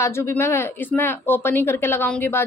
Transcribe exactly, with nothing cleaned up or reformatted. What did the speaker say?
बाजू भी मैं इसमें ओपन ही करके लगाऊंगी बाजू।